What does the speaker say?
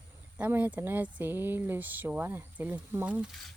Tab mas yog cov no yog txiv lws suav na, txiv lws Hmoob.